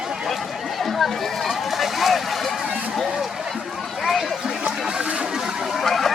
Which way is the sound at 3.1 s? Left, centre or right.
Centre.